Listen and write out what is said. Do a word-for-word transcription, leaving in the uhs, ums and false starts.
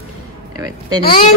Evet, benimki.